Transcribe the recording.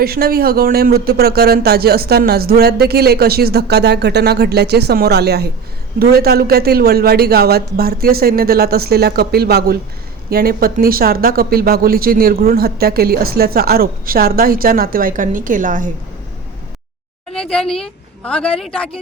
वैष्णवी हगवणे मृत्यू प्रकरण ताजे असतानाच धुळ्यात देखील एक अशीच धक्कादायक घटना घडल्याचे समोर आले आहे. धुळे तालुक्यातील वलवाडी गावात भारतीय सैन्य दलात असलेल्या कपिल बागुल याने पत्नी शारदा कपिल बागुल हिची निर्घृण हत्या केली असल्याचा आरोप शारदा हिच्या नातेवाईकांनी केला आहे. आणि त्यांनी आघारी टाकी.